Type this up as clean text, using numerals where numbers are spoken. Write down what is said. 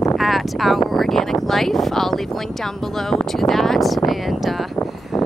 At Our Organic Life. I'll leave a link down below to that, and